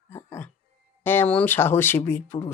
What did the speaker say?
হ্যাঁ, এমন সাহসী বীর পুরুষ।